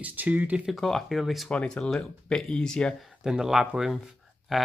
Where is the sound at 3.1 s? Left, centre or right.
Centre.